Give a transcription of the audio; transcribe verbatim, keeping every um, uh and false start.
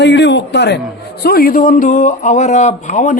ಇಡೀ ಹೋಗ್ತಾರೆ. ಸೊ ಇದು ಒಂದು ಅವರ ಭಾವನೆ.